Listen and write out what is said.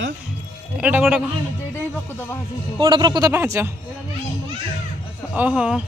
ଏଇଟା ଗୋଟେ। କୋଉଟା ପ୍ରକୃତ ପାହାଚ? ଓହୋ।